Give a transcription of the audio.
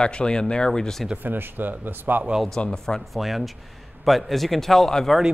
Actually in there, we just need to finish the spot welds on the front flange. But as you can tell, I've already